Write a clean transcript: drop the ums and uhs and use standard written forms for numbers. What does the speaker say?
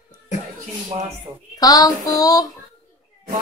Tai Chi master. Kung Fu.